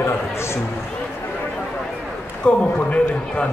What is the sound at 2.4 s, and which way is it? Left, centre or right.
A man's voice, centre.